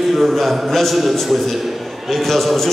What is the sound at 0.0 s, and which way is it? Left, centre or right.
A man's voice, centre.